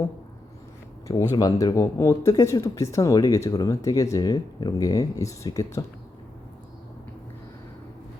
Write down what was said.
이렇게 옷을 만들고, 뭐 뜨개질도 비슷한 원리겠지. 그러면 뜨개질 이런 게 있을 수 있겠죠.